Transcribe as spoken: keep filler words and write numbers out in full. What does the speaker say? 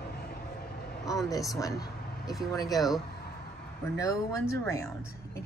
On this one, if you wanna go where no one's around. And